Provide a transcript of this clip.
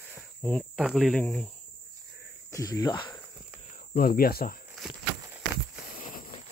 Muter keliling nih. Gila. Luar biasa.